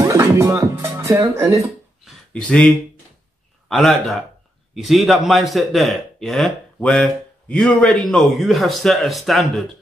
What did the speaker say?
Could you be my 10? And if You see, I like that. You see that mindset there, yeah? Where you already know you have set a standard.